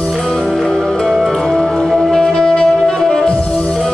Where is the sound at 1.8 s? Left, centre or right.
Centre.